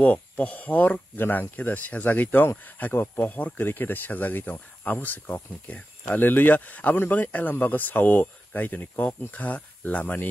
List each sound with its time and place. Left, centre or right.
0.0 s speech: left